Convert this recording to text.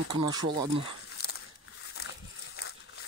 Нашел одну.